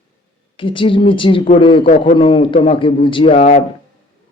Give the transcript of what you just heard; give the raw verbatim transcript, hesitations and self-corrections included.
কিচিরমিচির করে কখনো তোমাকে বুঝি আর।